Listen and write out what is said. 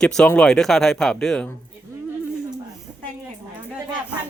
เก็บ200เด้อค่าถ่ายภาพเด้อ แต่งให้หนูเด้อท่าปาก